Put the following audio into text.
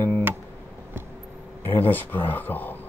Innisbrook. Oh.